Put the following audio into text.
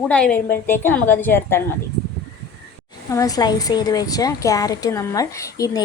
ചൂടായി വരുമ്പോഴത്തേക്ക് നമുക്കത് ചേർത്താൽ മതി. നമ്മൾ സ്ലൈസ് ചെയ്ത് വെച്ച ക്യാരറ്റ് നമ്മൾ ഈ